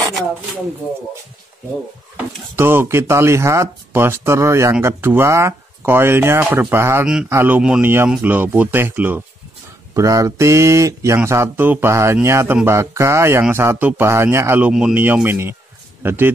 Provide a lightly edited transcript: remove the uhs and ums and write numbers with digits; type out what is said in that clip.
Tuh kita lihat booster yang kedua, koilnya berbahan aluminium glow, putih glow. Berarti yang satu bahannya tembaga, yang satu bahannya aluminium ini. Jadi